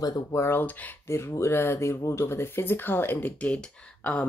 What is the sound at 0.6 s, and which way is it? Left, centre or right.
Speech, left.